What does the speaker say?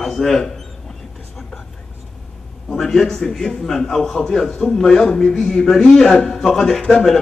العذاب. ومن يكسب إثما أو خطيئة ثم يرمي به بريئا فقد احتمل.